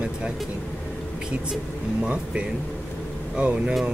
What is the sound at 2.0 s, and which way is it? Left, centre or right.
Speech, right.